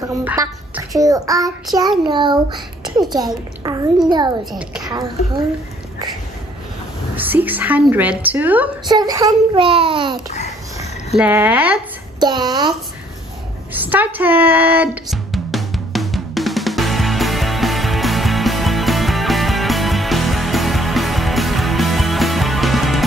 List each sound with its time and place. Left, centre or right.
0.2 s child singing: centre
4.5 s a woman's voice: centre
7.2 s a woman's voice: centre
11.1 s a child's voice: centre
13.8 s drum: centre